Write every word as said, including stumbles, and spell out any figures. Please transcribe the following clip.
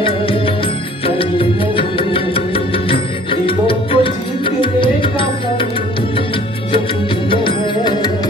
कहीं नहीं। दिलों को जीतने का फन जो तुझ में है।